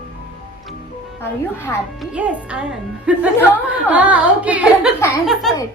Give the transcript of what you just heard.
Are you happy? Yes, I am. No. Ah, okay. Translate.